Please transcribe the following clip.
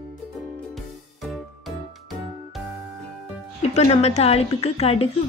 இப்போ நம்ம தாளிப்புக்கு கடுகு,